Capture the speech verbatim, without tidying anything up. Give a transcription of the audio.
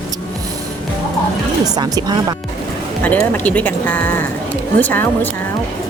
สามสิบห้า บาท มาเด้อมากินด้วยกันค่ะ มื้อเช้า มื้อเช้า